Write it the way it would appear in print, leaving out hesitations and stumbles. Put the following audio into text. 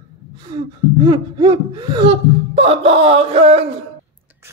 Barbaren!